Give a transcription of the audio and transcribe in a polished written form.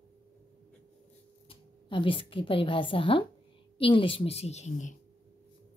अब इसकी परिभाषा हम इंग्लिश में सीखेंगे।